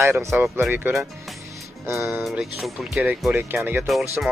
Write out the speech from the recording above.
Ayrim sabablarga ko'ra 1-2 so'm pul kerak bo'layotganiga to'g'risi.